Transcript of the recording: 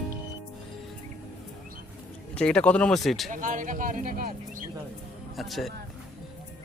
আচ্ছা, এটা কত নম্বর সিট? আচ্ছা।